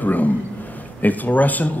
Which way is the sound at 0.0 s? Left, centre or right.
Left.